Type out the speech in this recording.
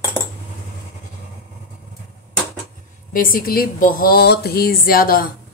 Basically बहुत ही ज़्यादा।